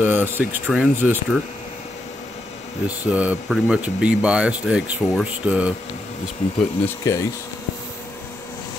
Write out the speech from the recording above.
6 transistor. It's pretty much a B-biased Xhorse that's been put in this case.